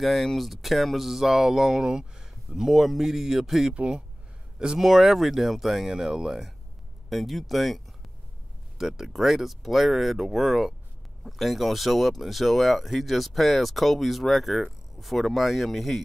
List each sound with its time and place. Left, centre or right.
0.0 s speech: centre
3.7 s speech: centre